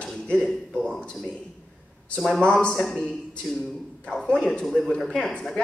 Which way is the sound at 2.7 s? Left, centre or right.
Centre.